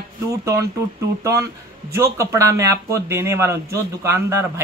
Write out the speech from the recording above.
2 tone to 2 tone जो कपड़ा मैं आपको देने वाला हूँ, जो दुकानदार भाई।